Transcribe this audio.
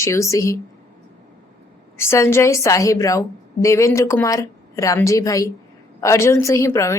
Shivsinh, Sanjay Sahebrao, Devendrakumar Ramjibhai, Arjunsinh Pravin.